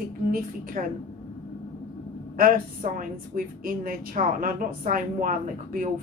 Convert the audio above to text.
Significant earth signs within their chart. And I'm not saying one, that could be all